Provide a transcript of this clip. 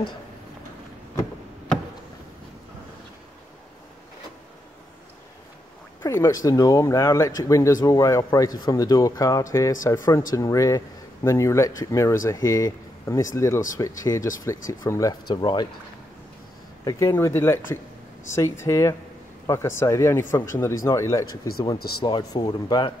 Pretty much the norm now. Electric windows are always operated from the door card here, so front and rear, and then your electric mirrors are here, and this little switch here just flicks it from left to right. Again with the electric seat here, like I say, the only function that is not electric is the one to slide forward and back.